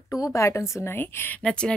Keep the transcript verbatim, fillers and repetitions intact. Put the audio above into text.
Two patterns ఉన్నాయి. నచ్చిన.